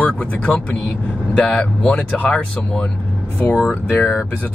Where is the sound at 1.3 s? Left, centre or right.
Centre.